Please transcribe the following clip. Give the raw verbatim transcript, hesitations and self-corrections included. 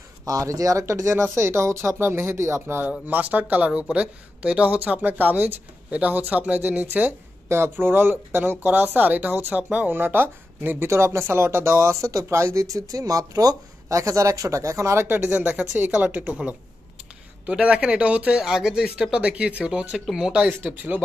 আর এই যে আরেকটা ডিজাইন আছে, এটা হচ্ছে আপনার মেহেদি আপনার মাস্টার্ড কালারের উপরে। তো এটা হচ্ছে আপনার কামিজ, এটা হচ্ছে আপনার যে নিচে ফ্লোরাল প্যানেল করা আছে, আর এটা হচ্ছে আপনার ওনাটা, ভিতরে আপনার সালোয়ারটা দেওয়া আছে। তো প্রাইস দিচ্ছি মাত্র এক হাজার একশো টাকা। এখন আরেকটা ডিজাইন দেখাচ্ছি, এই কালারটা একটু খোলো। তো এটা দেখেন, এটা হচ্ছে আগে যে স্টেপটা দেখিয়েছি ওটা হচ্ছে একটু মোটা স্টেপ ছিল।